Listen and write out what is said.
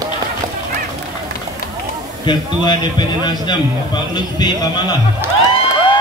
Ketua DPD Nasdem Bapak Lutfi Bamalah.